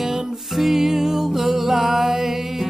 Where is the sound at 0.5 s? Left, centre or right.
Centre.